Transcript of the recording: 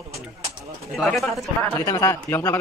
Eko. Sari tama sa yong.